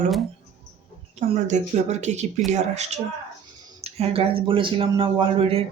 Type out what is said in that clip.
তো আমরা দেখবো এবার কী কী প্লেয়ার আসছে। হ্যাঁ গাইজ, বলেছিলাম না ওয়ার্ল্ড।